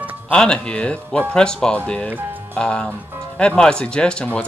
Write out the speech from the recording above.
Anahid, what Pressball did, at my suggestion, was